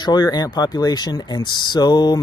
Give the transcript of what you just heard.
Control your ant population and so